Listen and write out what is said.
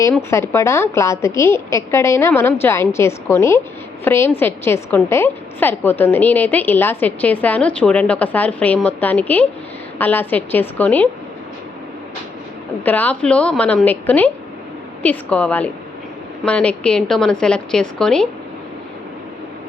ఫ్రేమ్కి సరిపడా క్లాత్కి ఎక్కడైనా మనం జాయిన్ చేసుకొని ఫ్రేమ్ సెట్ చేసుకుంటే సరిపోతుంది. నేనైతే ఇలా సెట్ చేశాను చూడండి ఒకసారి. ఫ్రేమ్ మొత్తానికి అలా సెట్ చేసుకొని గ్రాఫ్లో మనం నెక్ని తీసుకోవాలి. మన నెక్ ఏంటో మనం సెలెక్ట్ చేసుకొని.